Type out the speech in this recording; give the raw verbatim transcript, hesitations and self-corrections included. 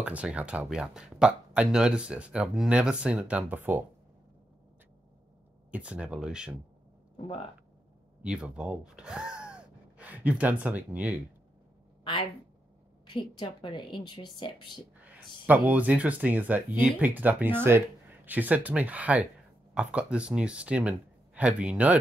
Considering how tired we are. But I noticed this, and I've never seen it done before. It's an evolution. What? You've evolved. You've done something new. I've picked up on an interoception. But what was interesting is that you picked it up and you No? said, she said to me, hey, I've got this new stim and have you noticed?